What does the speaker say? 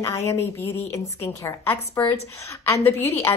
I am a beauty and skincare expert and the beauty